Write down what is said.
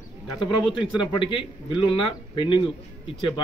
గత ప్రభుత్వం ఇచ్చినప్పటికీ బిల్లున్న పెండింగ్ ఇచ్చే.